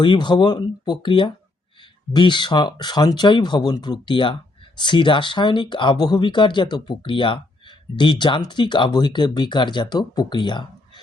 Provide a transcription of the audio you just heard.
ক্ষয়ীভবন প্রক্রিয়া, বি সঞ্চয়ীভবন প্রক্রিয়া, সি রাসায়নিক আবহবিকারজাত প্রক্রিয়া, ডি যান্ত্রিক আবহবিকারজাত প্রক্রিয়া।